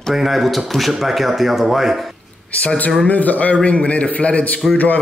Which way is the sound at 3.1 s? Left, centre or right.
Left.